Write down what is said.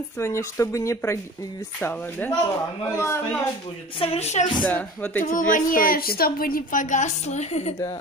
Чтобы не провисало, да? Да, она и стоять будет. Совершенство. Да, вот эти две стойки. Чтобы не погасло. Да.